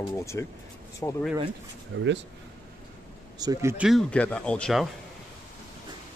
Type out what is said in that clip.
Or two. As for the rear end, there it is. So if you do get that odd shower,